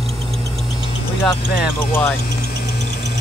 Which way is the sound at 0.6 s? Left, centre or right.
Centre.